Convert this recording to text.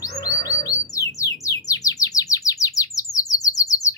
(no speech)